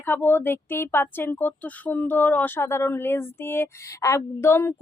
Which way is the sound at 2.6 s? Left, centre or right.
Left.